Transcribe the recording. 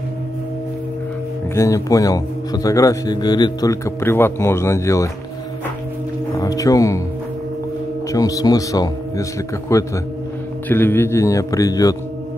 Я не понял. Фотографии, говорит, только приват можно делать. А в чем смысл, если какое-то телевидение придет?